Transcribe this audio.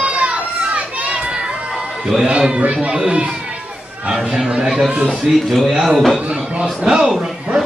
Joey Otto break one loose. Irish Hammer back up to his feet. Joey Otto whipping him across. No, reverse.